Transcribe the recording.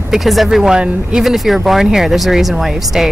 Because everyone, even if you were born here, there's a reason why you've stayed.